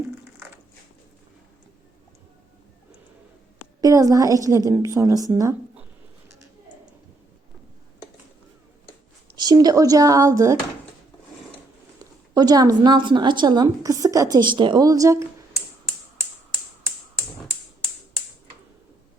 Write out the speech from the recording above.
Biraz daha ekledim sonrasında. Şimdi ocağa aldık. Ocağımızın altını açalım. Kısık ateşte olacak.